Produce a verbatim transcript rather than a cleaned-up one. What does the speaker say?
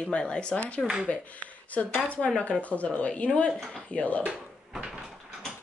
My life, so I had to remove it. So that's why I'm not gonna close it all the way. You know what? YOLO.